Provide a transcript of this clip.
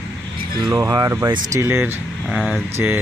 লোহার বা স্টিলের যে।